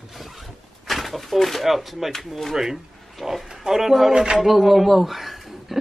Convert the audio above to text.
I folded it out to make more room. Hold on, hold on, hold on. Whoa, whoa, whoa.